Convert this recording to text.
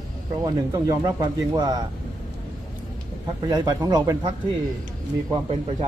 เพราะว่าหนึ่งต้องยอมรับความจริงว่า พรรคประชาธิปัตย์ของเราเป็นพรรคที่มีความเป็นประชา